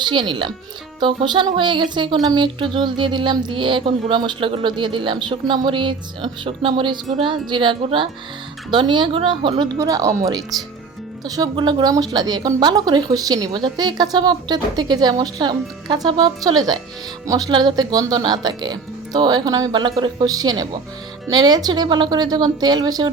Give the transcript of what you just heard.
কষিয়ে নিলাম। তো কষানো হয়ে গেছে। এখন আমি একটু জল দিয়ে দিলাম, দিয়ে এখন গুঁড়া মশলাগুলো দিয়ে দিলাম। শুকনা মরিচ গুঁড়া, জিরা গুঁড়া, ধনিয়া গুঁড়া, হলুদ গুঁড়া ও মরিচ। তো সবগুলো গুঁড়া মশলা দিয়ে এখন ভালো করে কষিয়ে নিব, যাতে কাঁচা ভাবটা থেকে যায়, মশলা কাঁচা ভাব চলে যায়, মশলার যাতে গন্ধ না থাকে। তো এখন আমি ভালো করে কষিয়ে নেব। নেড়ে ছেড়ে ভালো করে যখন তেল বেশি।